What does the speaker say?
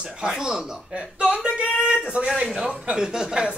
はい。そうなんだ。どんだけーってそれやらいいんだろ。